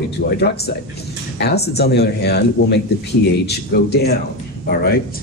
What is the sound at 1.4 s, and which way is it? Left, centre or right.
A man's voice, left.